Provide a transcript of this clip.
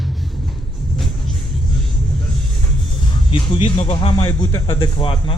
Відповідно, вага має бути адекватна.